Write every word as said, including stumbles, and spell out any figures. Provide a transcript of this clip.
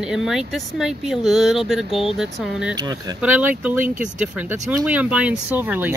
It might, this might be a little bit of gold that's on it. Okay. But I like the link is different. That's the only way I'm buying silver lately.